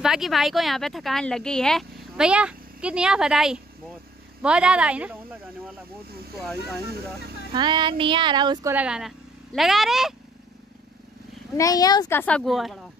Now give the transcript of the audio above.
बाकी भाई को यहाँ पे थकान लग गई है। भैया कितनी आफत आई? बहुत बहुत ज्यादा आई ना? लगाने वाला बहुत उसको आई नहीं रहा। हाँ यार नहीं आ रहा उसको लगाना, लगा रहे नहीं है उसका सगोर।